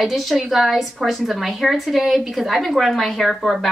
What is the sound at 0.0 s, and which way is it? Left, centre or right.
A woman's voice, centre.